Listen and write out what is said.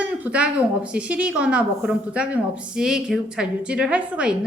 부작용 없이 시리거나 뭐 그런 부작용 없이 계속 잘 유지를 할 수가 있는.